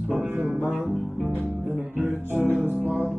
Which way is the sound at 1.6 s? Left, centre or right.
Right.